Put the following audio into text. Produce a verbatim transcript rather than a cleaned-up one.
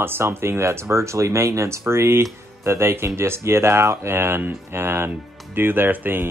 Something that's virtually maintenance free that they can just get out and, and do their thing.